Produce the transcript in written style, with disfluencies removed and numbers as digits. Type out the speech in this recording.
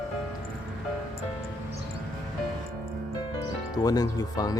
อีกตัวหนึ่งอยู่ฝั่ง